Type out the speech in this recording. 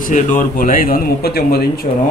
Door போல். இது வந்து 39 inch வரும்.